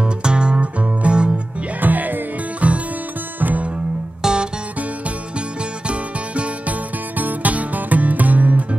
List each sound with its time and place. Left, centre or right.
0.0 s music: right
1.8 s music: right
4.2 s music: right
5.9 s music: right
7.2 s music: right